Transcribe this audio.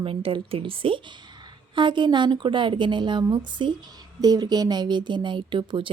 ಕಮೆಂಟಲ್ಲಿ ತಿಳಿಸಿ. ಹಾಗೆ ನಾನು ಕೂಡ ಅಡುಗೆನೆಲ್ಲ ಮುಗಿಸಿ ದೇವ್ರಿಗೆ ನೈವೇದ್ಯನ ಇಟ್ಟು ಪೂಜೆ.